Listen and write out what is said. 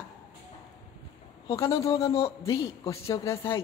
他の動画もぜひご視聴ください。